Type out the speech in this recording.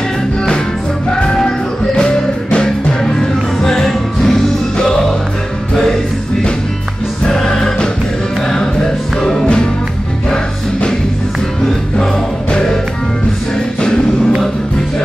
So bow your head and sing to the Lord and praise His feet. It's time to get about, let's go. You got your needs, it's a good cornbread. Listen to what the preacher.